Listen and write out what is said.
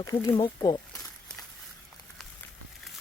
고기 먹고.